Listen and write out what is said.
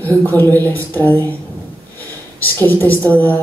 Hughvolfi leiftraði. Skildi stóð að.